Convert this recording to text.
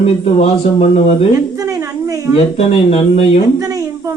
வாசம் பண்ணுவது எத்தனை நன்மையும் எத்தனை நன்மையும் எத்தனை இன்பம்.